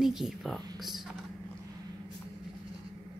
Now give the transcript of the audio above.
Sneaky fox.